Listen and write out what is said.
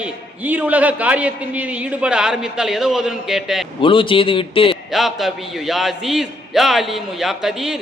ஈருலக காரியத்தின் மீது ஈடுபட ஆரம்பித்தால் எதை ஓதணும்னு கேட்டேன். உலு செய்துவிட்டு யா கவியு யா அசீஸ் யா அலீமு யா கதீர்.